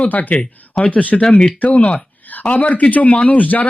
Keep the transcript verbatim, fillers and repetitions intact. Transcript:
থাকে, হয়তো সেটা মিথ্যেও নয়। আবার কিছু মানুষ যারা